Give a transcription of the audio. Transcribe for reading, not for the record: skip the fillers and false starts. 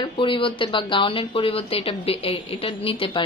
পরিবর্তে বা গাউনের পরিবর্তে এটা নিতে পারেন।